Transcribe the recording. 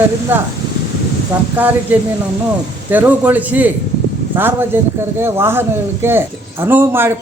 ಅದರಿಂದ ಸರ್ಕಾರಿ ಜಮೀನನ್ನು ತೆರವುಗೊಳಿಸಿ ಸಾರ್ವಜನಿಕರಿಗೆ ವಾಹನಗಳಿಗೆ ಅನುವು ಮಾಡಿ.